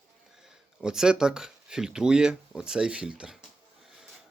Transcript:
Оце так фільтрує оцей фільтр.